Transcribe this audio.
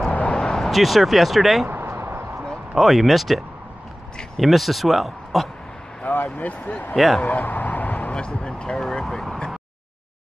Did you surf yesterday? No. Oh, you missed it. You missed the swell. Oh. Oh, I missed it? Yeah. Oh, yeah. It must have been terrific.